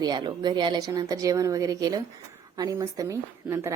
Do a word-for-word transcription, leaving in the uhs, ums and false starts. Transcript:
आलो. घरी आल्याच्या नंतर जेवण वगैरे केलं आणि मस्त मी नंतर.